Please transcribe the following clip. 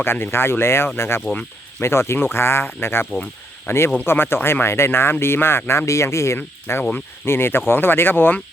ประกันสินค้าอยู่แล้วนะครับผมไม่ทอดทิ้งลูกค้านะครับผมอันนี้ผมก็มาเจาะให้ใหม่ได้น้ำดีมากน้ำดีอย่างที่เห็นนะครับผมนี่เจ้าของสวัสดีครับผม